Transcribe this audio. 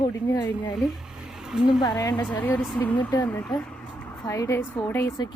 ഒടിഞ്ഞു കഴിഞ്ഞാൽ ഒന്നും പറയണ്ട, ചെറിയൊരു സ്ലിങ് ഇട്ട് വന്നിട്ട് 5 days 4 days ഒക്കെ.